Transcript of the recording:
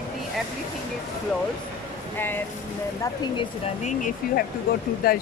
Everything is closed and nothing is running. If you have to go to the